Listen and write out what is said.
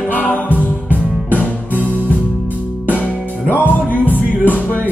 Out. And all you feel is pain.